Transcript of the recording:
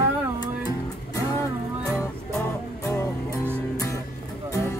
Run away, run away. Oh, oh.